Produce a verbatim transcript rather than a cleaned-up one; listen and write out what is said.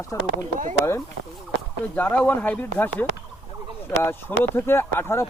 ঘাসটা রোপণ করতে পারেন। তো যারা ওয়ান হাইব্রিড ঘাসে ষোলো থেকে আঠারো।